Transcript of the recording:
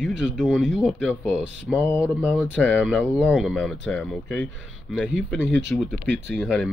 You just doing you up there for a small amount of time, not a long amount of time, okay? Now he finna hit you with the 1500.